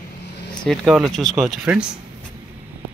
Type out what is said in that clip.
Seat కవర్లు చూసుకోవచ్చు friends.